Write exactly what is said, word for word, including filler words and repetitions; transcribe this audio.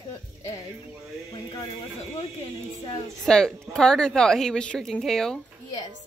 Cooked egg when Carter wasn't looking, and so... So Carter thought he was tricking Kale? Yes.